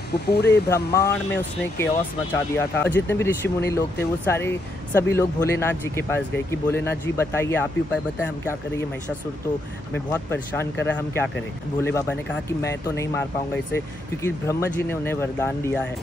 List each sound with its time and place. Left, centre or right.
0.3 s speech: left
0.7 s speech: centre
9.9 s speech: centre
14.2 s speech: centre